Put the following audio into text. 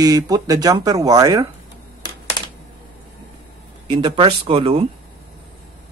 Put the jumper wire in the first column.